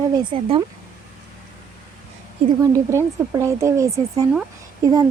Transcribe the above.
వేసేద్దాం. ఇదిగోండి ఫ్రెండ్స్, ఇప్పుడైతే వేసేసాను. ఇదంతా.